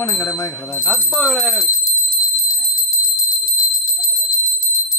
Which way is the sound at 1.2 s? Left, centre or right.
Centre.